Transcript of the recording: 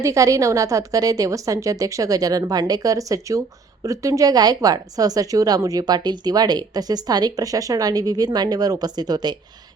अधिकारी नवनाथ अतकरे, देवस्थानचे अध्यक्ष गजानन भांडेकर, सचिव मृत्युंजय गायकवाड, सहसचिव रामोजी पाटील तिवाडे तसेच स्थानिक प्रशासन आणि विविध मान्यवर उपस्थित होते.